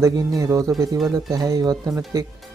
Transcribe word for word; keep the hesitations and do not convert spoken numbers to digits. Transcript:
ගින්නේ රෝස පෙතිවල පැහැය ඉවත් වන තෙක්.